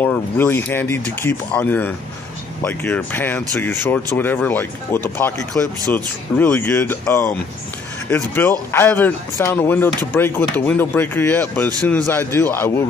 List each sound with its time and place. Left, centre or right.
0.0 s speech: centre